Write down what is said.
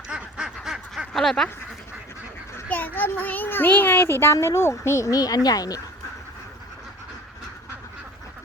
อร่อยปะ แกก็มาให้หน่อย นี่ไงสีดำเนี่ยลูก นี่นี่อันใหญ่นี่